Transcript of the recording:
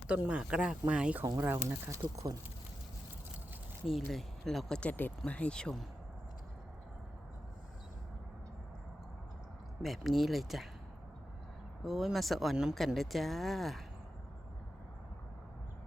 ต้นหมากรากไม้ของเรานะคะทุกคน นี่เลยเราก็จะเด็ดมาให้ชม แบบนี้เลยจ้ะ โอ้ยมาสะอ่อนน้ำกันเด้อจ้า